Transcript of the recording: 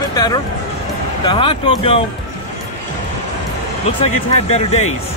Bit better. The hot dog, though, looks like it's had better days.